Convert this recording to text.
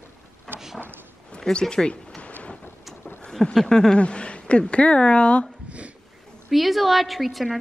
Here's a treat. Thank you. Good girl. We use a lot of treats in our